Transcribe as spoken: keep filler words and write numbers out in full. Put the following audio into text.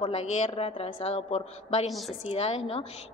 Por la guerra, atravesado por varias necesidades, ¿no?